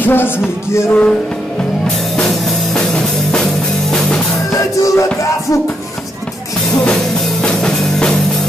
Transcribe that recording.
Because we get old. I like to look out for.